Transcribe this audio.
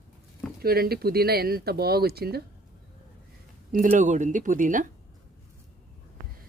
చూడండి పుదీనా ఎంత బాగా వచ్చిందో. ఇందులో కూడా ఉంది పుదీనా.